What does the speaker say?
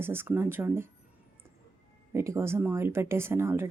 వేసేసుకున్నాను చూడండి. వీటి కోసం ఆయిల్ పెట్టేసాను ఆల్రెడీ.